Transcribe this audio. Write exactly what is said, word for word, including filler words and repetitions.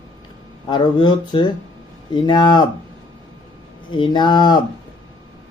আরবি হচ্ছে ইনাব, ইনাব।